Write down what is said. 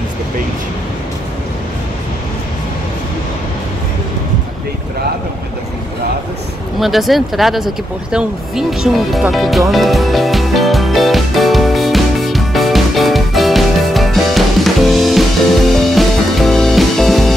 The beach. Aqui a entrada, uma das entradas. Uma das entradas aqui, portão 21 do Tokyo Dome.